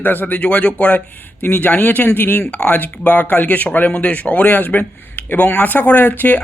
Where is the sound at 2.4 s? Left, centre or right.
Left.